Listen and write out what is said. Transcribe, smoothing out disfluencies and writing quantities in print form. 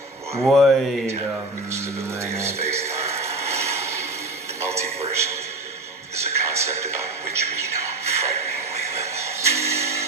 Wait a minute. Space-time. The multiverse is a concept about which we know frighteningly little.